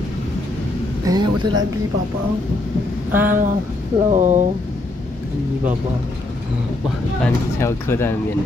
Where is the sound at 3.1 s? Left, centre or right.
Centre.